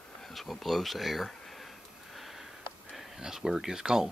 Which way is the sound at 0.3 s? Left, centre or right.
Centre.